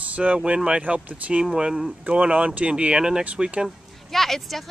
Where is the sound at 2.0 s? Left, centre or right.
Right.